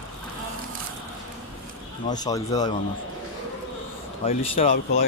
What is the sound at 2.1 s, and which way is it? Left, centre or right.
Speech, centre.